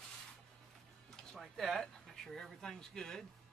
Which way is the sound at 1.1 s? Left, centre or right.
Centre.